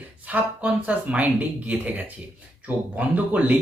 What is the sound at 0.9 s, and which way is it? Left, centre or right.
Speech, right.